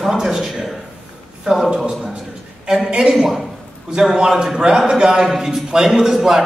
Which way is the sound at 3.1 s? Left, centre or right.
Centre.